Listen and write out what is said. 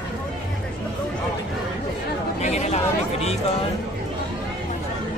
Nhanh cái này là mình phải đi cơ.